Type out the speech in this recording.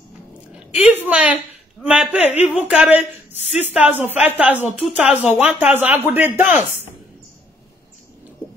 If my pay even carry 6,000, 5,000, 2,000, 1,000, I go dey dance.